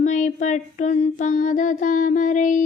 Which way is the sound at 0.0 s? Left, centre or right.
Left.